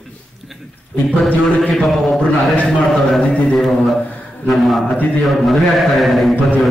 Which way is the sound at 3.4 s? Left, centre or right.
Centre.